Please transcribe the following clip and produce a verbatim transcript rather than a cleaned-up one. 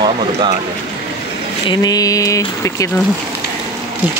Ini bikin.